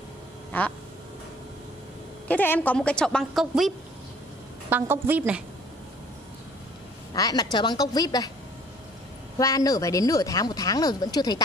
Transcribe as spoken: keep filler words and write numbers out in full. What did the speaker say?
Đó. Tiếp theo em có một cái chậu Bangkok vi ai pi. Bangkok vi ai pi này. Đấy, mặt trời Bangkok vi ai pi đây. Hoa nở phải đến nửa tháng, một tháng rồi vẫn chưa thấy tán.